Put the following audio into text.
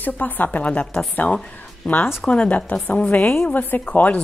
Passar pela adaptação, mas quando a adaptação vem, você colhe os